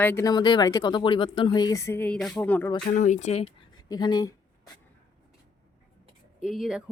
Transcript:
কয়েকদিনের মধ্যে বাড়িতে কত পরিবর্তন হয়ে গেছে। এই দেখো মোটর বসানো হয়েছে এখানে, এই যে দেখো।